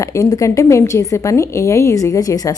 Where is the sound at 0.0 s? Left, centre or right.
Left.